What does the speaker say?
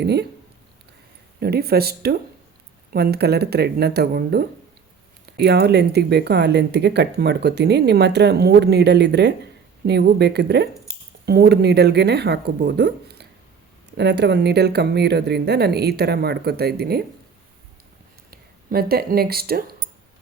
ನೋಡಿ, ಫಸ್ಟು ಒಂದು ಕಲರ್ ಥ್ರೆಡ್ನ ತಗೊಂಡು ಯಾವ ಲೆಂತಿಗೆ ಬೇಕೋ ಆ ಲೆಂತಿಗೆ ಕಟ್ ಮಾಡ್ಕೋತೀನಿ. ನಿಮ್ಮ ಹತ್ರ ಮೂರು ನೀಡಲಿದ್ದರೆ ನೀವು ಬೇಕಿದ್ದರೆ ಮೂರು ನೀಡಲ್ಗೆ ಹಾಕೋಬೋದು. ನನ್ನ ಹತ್ರ ಒಂದು ನೀಡಲ್ ಕಮ್ಮಿ ಇರೋದ್ರಿಂದ ನಾನು ಈ ಥರ ಮಾಡ್ಕೋತಾ ಇದ್ದೀನಿ. ಮತ್ತು ನೆಕ್ಸ್ಟು.